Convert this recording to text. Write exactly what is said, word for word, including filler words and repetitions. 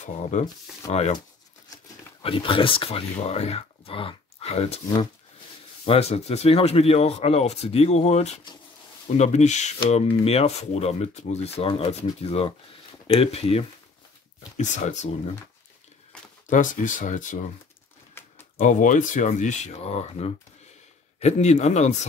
Farbe. Ah ja. Aber die Pressquali war, war halt, ne? Weiß nicht. Deswegen habe ich mir die auch alle auf C D geholt. Und da bin ich ähm, mehr froh damit, muss ich sagen, als mit dieser L P. Ist halt so, ne? Das ist halt so. Aber Voidsphere an sich, ja, ne? Hätten die einen anderen